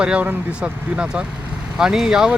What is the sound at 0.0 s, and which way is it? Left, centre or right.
Speech, centre.